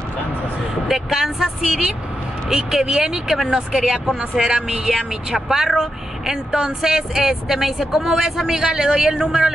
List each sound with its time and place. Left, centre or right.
0.8 s speech: centre
7.8 s speech: centre